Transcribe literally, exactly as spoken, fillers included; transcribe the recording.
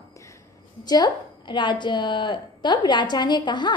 जब राजा तब राजा ने कहा।